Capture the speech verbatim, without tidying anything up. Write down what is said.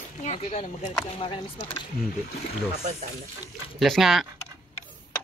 Magkakano, magalit kang makina mismo. Hindi. Los. Papalitan na. Los nga.